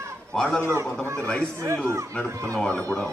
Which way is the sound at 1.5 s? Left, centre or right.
Right.